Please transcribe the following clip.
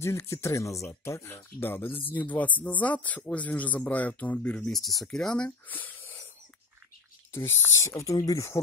Недільки 3 назад, так? Да, десь днів 20 назад. Ось він вже забирає автомобіль в місті Сокиряни. Тобто автомобіль в